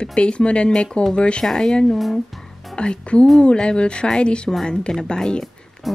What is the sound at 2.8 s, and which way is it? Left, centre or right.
Speech, left.